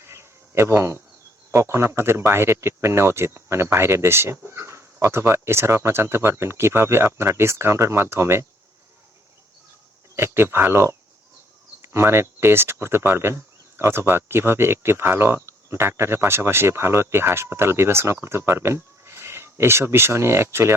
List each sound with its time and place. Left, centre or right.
0.0 s a sound: right
1.5 s speech: right
10.2 s speech: right